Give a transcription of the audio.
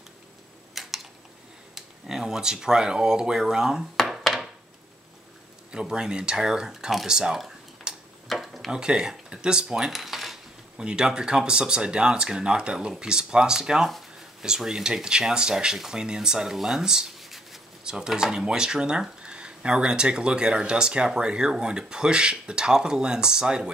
And once you pry it all the way around, it'll bring the entire compass out. Okay, at this point, when you dump your compass upside down, it's going to knock that little piece of plastic out. This is where you can take the chance to actually clean the inside of the lens. So if there's any moisture in there. Now we're going to take a look at our dust cap right here. We're going to push the top of the lens sideways.